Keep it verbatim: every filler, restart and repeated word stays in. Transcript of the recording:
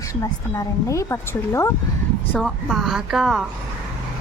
వేస్తున్నారండి పచ్చళ్ళు. సో బాగా.